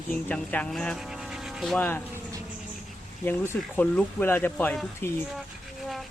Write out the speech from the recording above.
ริงๆจังๆนะครับ เพราะว่า ยังรู้สึกขนลุกเวลาจะปล่อยทุกที